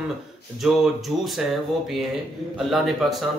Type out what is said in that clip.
जो जूस हैं वो पिएं। अल्लाह ने पाकिस्तान।